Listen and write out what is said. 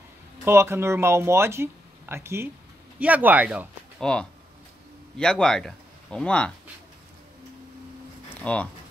Coloca normal mode aqui e aguarda, ó. Ó. E aguarda. Vamos lá. Ó.